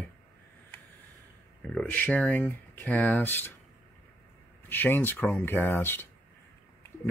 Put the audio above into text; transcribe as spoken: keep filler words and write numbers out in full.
I'm gonna go to sharing, cast, Shane's Chromecast.